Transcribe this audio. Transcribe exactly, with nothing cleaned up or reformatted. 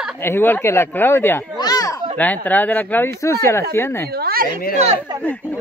Es igual que la Claudia. Las entradas de la Claudia sucias las tiene. Ay, mira.